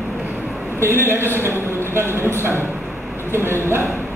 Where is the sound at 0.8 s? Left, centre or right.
Right.